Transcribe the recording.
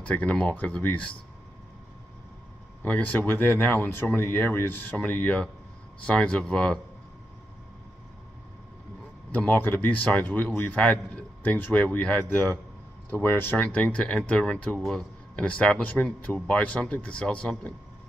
Taking the mark of the beast. Like I said, we're there now in so many areas, so many signs of the mark of the beast signs. We've had things where we had to wear a certain thing to enter into an establishment, to buy something, to sell something.